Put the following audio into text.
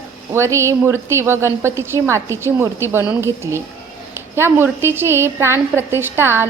वरी मूर्ती व गणपतीची मातीची मूर्ती बनवून घेतली. या मूर्तीची प्राणप्रतिष्ठा.